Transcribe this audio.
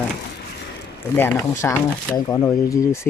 Cái đèn nó không sáng. Đây có nồi GC.